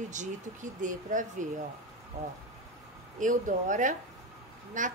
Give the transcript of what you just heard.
Acredito que dê pra ver, ó. Ó. Eudora na.